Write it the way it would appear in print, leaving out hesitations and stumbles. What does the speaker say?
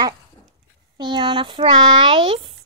Fiona Fries.